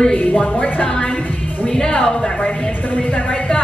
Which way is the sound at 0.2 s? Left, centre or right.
Left.